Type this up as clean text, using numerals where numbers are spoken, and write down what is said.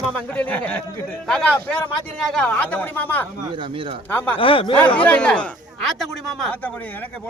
மாமா இங்கிட்டு எழுதிருங்க. காக்கா பேரை மாத்திருங்க காக்கா. ஆத்தங்குடி மாமா. மீரா மீரா. ஆமா, மீரா இல்ல, ஆத்தங்குடி மாமா. எனக்கு.